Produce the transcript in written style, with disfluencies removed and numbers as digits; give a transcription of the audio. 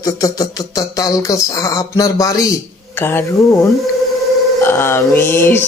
তাল গাছ আপনার বাড়ি? কারণ আমি।